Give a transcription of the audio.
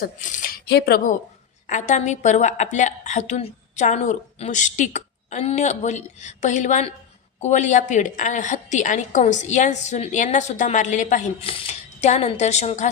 हे प्रभो, आता मी परवा आपल्या हातून चाणूर, मुष्टिक, अन्य पहिलवान, कुवलयापीड, हत्ती आणि कंस यांनासुद्धा मारलेले पाहीन. त्यानंतर.